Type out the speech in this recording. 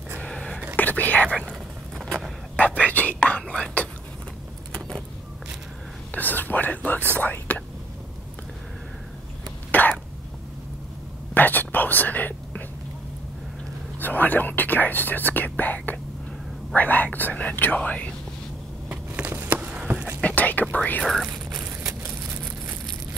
Gonna be having a veggie omelet. This is what it looks like. Got vegetables in it. So why don't you guys just get back, relax, and enjoy. And take a breather.